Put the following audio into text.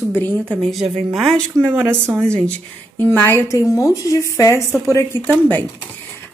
Sobrinho também já vem mais comemorações, gente. Em maio tem um monte de festa por aqui também.